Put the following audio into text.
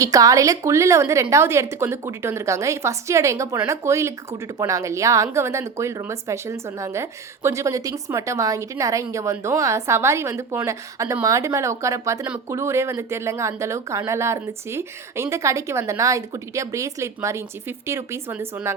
காலையில் குள்ளில் வந்து ரெண்டாவது இடத்துக்கு வந்து கூட்டிகிட்டு வந்திருக்காங்க. ஃபஸ்ட் இடம் எங்கே போனோன்னா கோயிலுக்கு கூட்டிகிட்டு போனாங்க இல்லையா, அங்கே வந்து அந்த கோயில் ரொம்ப ஸ்பெஷல்னு சொன்னாங்க. கொஞ்சம் கொஞ்சம் திங்ஸ் மட்டும் வாங்கிட்டு நிறைய இங்கே வந்தோம். சவாரி வந்து போனேன். அந்த மாடு மேலே உட்கார பார்த்து நம்ம குளிரே வந்து தெரிலங்க, அந்த அளவுக்கு அனலாக இருந்துச்சு. இந்த கடைக்கு வந்தேன்னா இது குட்டி குட்டியாக பிரேஸ்லெட் மாதிரி இருந்துச்சு. 50 ருபீஸ் வந்து சொன்னாங்க.